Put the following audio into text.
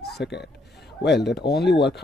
Secret. Well, that only work.